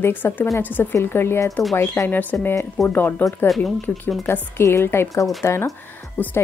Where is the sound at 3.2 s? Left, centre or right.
Left.